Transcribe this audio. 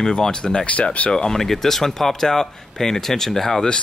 Move on to the next step. So I'm gonna get this one popped out, paying attention to how this